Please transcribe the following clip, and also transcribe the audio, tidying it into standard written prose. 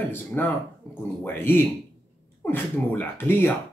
لازمنا نكونوا واعيين ونخدموا العقلية.